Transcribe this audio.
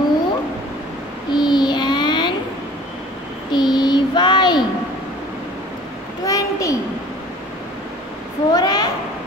20 4 है।